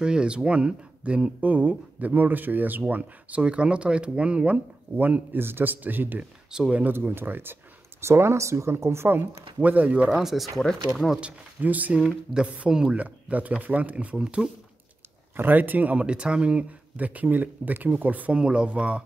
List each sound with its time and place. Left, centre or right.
0.0 s speech: centre
4.9 s speech: right
6.5 s speech: centre
6.9 s speech: right
8.0 s speech: right
9.6 s speech: right
10.0 s speech: centre
10.6 s speech: centre
11.1 s speech: right
15.3 s speech: right
16.1 s speech: centre
18.4 s speech: right